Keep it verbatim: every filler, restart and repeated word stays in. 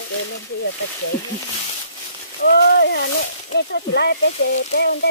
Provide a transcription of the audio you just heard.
Ôi, nè, nè, tôi chỉ lại bé chế bé.